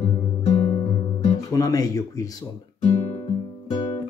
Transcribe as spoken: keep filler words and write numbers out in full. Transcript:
Suona meglio qui il Sol.